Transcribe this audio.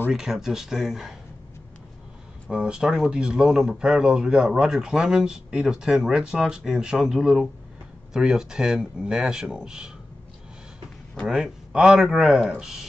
Recap this thing. Starting with these low number parallels, we got Roger Clemens, 8 of 10 Red Sox, and Sean Doolittle, 3 of 10 Nationals. All right, autographs.